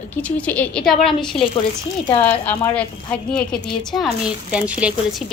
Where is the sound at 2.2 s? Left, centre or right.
Centre.